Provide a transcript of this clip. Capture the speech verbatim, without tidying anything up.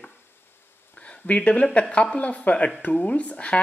We developed a couple of uh, tools.